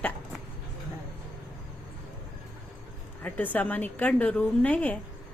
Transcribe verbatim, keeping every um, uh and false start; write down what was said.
ಅಟ್ಟು ಸಾಮಾನು ಇಕ್ಕೊಂಡು ರೂಮ್ನಾಗೆ.